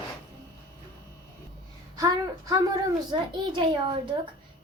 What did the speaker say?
Hamurumuzu iyice yoğurduk.